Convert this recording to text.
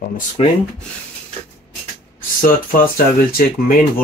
On screen. So at first I will check main.